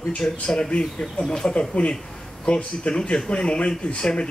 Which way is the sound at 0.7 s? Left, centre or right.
Left.